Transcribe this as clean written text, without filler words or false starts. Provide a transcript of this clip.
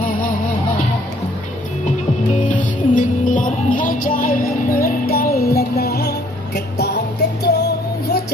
หนึ่งลมหายใจเหมือนกันแหละนะแค่ต่างกันตรงหัวใจ